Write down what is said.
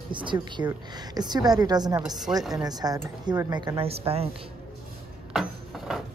He's too cute. It's too bad he doesn't have a slit in his head. He would make a nice bank.